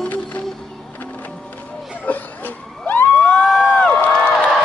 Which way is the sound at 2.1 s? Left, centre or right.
Left.